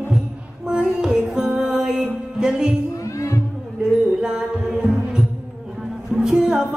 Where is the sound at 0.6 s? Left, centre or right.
Centre.